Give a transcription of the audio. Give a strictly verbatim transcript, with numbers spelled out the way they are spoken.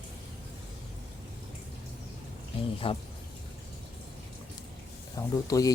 นี่ครับ ลองดูตัวใ